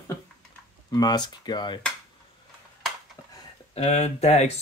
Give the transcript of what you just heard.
Mask guy. Det jeg